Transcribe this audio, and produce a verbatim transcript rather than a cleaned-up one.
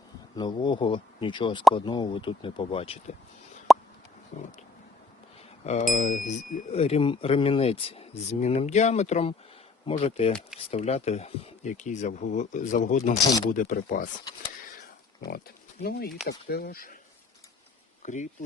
нового, нічого складного ви тут не побачите. От. Е, з- рем- Ремінець з змінним діаметром, можете вставляти який завго- завгодно вам буде припас. От. Ну і також кріплення.